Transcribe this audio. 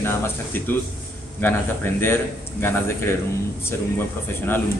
Nada más que actitud, ganas de aprender, ganas de querer ser un buen profesional.